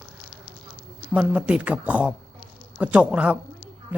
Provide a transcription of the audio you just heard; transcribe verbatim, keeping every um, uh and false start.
มันมาติดกับขอบ กระจกนะครับ